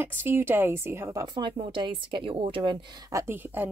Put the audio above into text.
Next few days, so you have about 5 more days to get your order in at the end.